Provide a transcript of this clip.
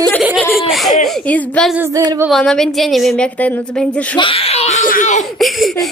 Jest bardzo zdenerwowana, więc ja nie wiem, jak ta noc będzie szła.